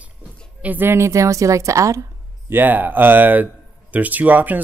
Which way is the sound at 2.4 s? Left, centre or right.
Right.